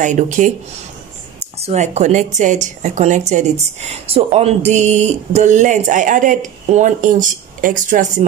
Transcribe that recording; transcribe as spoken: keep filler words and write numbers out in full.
Okay, so I connected I connected it. So on the the length, I added one inch extra seam.